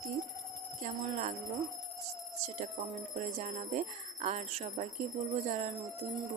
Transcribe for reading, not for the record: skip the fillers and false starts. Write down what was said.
কেমন লাগলো সেটা কমেন্ট করে জানাবে। আর সবাইকে বলবো, যারা নতুন।